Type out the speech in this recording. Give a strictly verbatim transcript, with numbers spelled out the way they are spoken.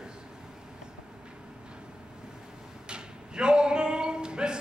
Your move, Mister.